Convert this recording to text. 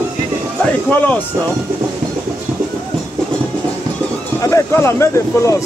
Make you call us now. Abeg call am, make they follow us.